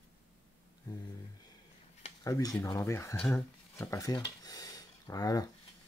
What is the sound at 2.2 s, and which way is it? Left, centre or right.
Speech, centre.